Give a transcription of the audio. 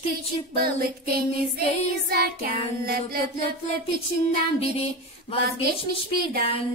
Küçük balık denizde yüzerken löp löp löp löp içinden biri vazgeçmiş birden.